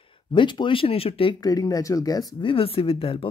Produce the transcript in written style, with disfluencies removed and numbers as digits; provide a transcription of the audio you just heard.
Which position you should take trading natural gas, we will see with the help of